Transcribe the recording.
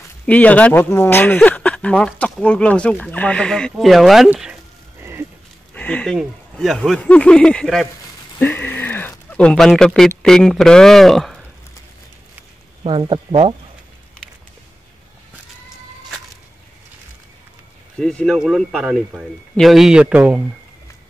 Iya kan? Bot mau macek kowe langsung mantap. Ya, Wan. Kepiting Yahud. Krab. Umpan kepiting, bro. Mantep, Bo. Si sinang kulon parani baen. Ya iya dong.